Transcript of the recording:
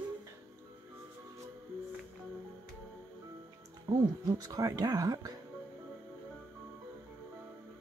Oh, looks quite dark.